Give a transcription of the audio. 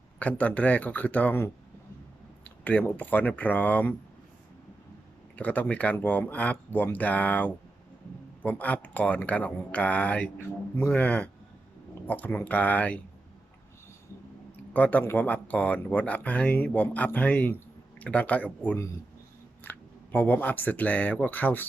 ขั้นตอนแรกก็คือต้องเตรียมอุปกรณ์ให้พร้อม แล้วก็ต้องมีการ warm up warm down warm up ก่อนการออกกำลังกาย เมื่อออกกำลังกาย ก็ต้อง warm up ก่อน warm up ให้ร่างกายอบอุ่น พอ warm up เสร็จแล้วก็เข้า